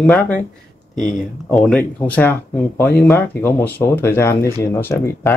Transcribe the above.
Bác ấy thì ổn định không sao, nhưng có những bác thì có một số thời gian thì nó sẽ bị tái.